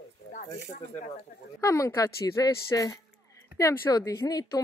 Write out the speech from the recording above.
Am mâncat cireșe, ne-am și odihnit un